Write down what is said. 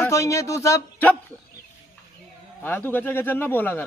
तो ये तू सब। चुप। फालतू गचर गचर ना बोला कर।